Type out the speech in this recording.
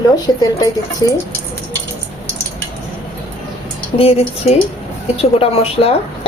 সে তেলটাই দিচ্ছি। দিয়ে দিচ্ছি কিছু গোটা মশলা।